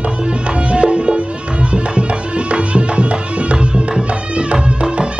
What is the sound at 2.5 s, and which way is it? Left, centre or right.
Music, right.